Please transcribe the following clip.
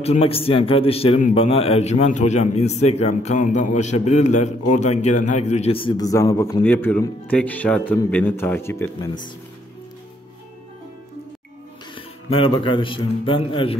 Yaptırmak isteyen kardeşlerim bana Ercüment Hocam Instagram kanalından ulaşabilirler. Oradan gelen herkese ücretsiz yıldızname bakımını yapıyorum. Tek şartım beni takip etmeniz. Merhaba kardeşlerim, ben Ercüment.